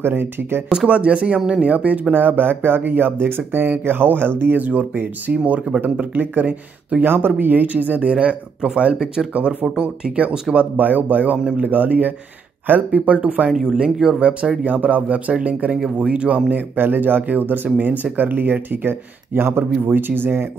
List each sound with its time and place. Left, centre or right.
0.0 s speech: right
0.8 s speech: right
2.1 s speech: right
5.3 s speech: right
7.0 s speech: right
8.1 s speech: centre
9.3 s speech: right
13.5 s speech: centre
14.6 s speech: right
19.3 s speech: right
19.9 s speech: right